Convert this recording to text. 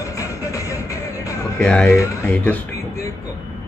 Okay, I just.